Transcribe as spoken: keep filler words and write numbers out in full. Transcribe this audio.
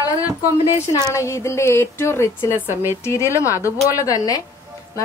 Colour combination ആണ് ഇതിന്റെ ഏറ്റവും റിച്ച്നെസ്. മെറ്റീരിയലും അതുപോലെ തന്നെ.